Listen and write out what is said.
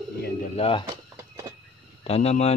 Ini adalah tanaman.